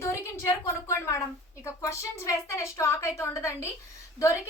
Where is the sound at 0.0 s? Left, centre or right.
Left.